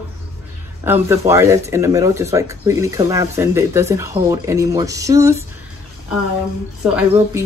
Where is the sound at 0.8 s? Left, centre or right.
Centre.